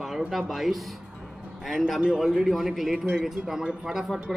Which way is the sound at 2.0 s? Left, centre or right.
Centre.